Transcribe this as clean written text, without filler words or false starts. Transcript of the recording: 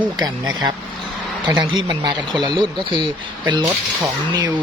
คู่กันนะครับ ทั้งๆที่มันมากันคนละรุ่นก็คือเป็นรถของ New